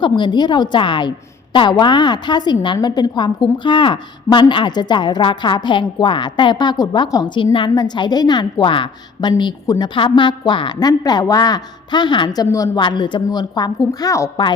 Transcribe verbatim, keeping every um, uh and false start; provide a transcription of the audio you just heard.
กับเงินที่เราจ่าย แต่ว่าถ้าสิ่งนั้นมันเป็นความคุ้มค่า มันอาจจะจ่ายราคาแพงกว่า แต่ปรากฏว่าของชิ้นนั้นมันใช้ได้นานกว่า มันมีคุณภาพมากกว่า นั่นแปลว่า ถ้าหารจำนวนวันหรือจำนวนความคุ้มค่าออกไป